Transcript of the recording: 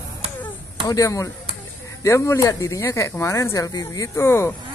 Oh, dia mau lihat dirinya kayak kemarin selfie begitu.